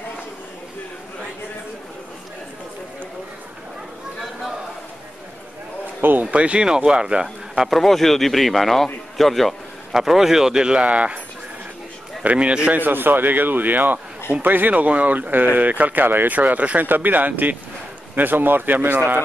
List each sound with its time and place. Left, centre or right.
5.9 s a sound: right
6.3 s speech: right
6.6 s speech: centre
7.6 s speech: centre
9.9 s speech: centre
10.9 s speech: right
12.2 s speech: right
12.7 s speech: right
15.1 s speech: right
16.3 s speech: right
16.8 s speech: right